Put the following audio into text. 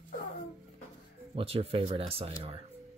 What's your favorite SIR?